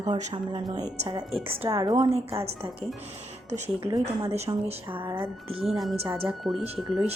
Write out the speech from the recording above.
ঘর সামলানো, এছাড়া এক্সট্রা আরও অনেক কাজ থাকে। তো সেগুলোই তোমাদের সঙ্গে সারা দিন আমি যা যা করি সেগুলোই।